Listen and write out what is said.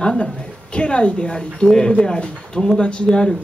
なんだろうね、家来であり道具であり友達である。